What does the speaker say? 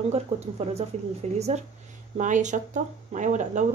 بنجر كنت مفرزاه في الفريزر، معايا شطه، معايا ورق لورا.